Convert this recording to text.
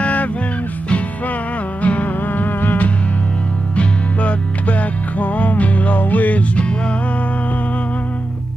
Having fun, but back home we'll always run.